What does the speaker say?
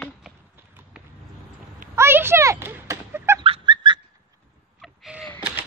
Oh, you should.